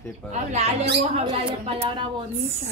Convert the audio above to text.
Hablarle vos, hablarle palabra bonita.